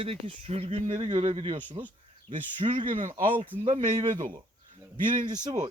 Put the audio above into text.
Sürgünleri görebiliyorsunuz ve sürgünün altında meyve dolu. Birincisi bu.